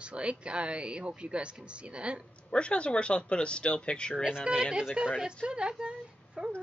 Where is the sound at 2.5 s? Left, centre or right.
Left.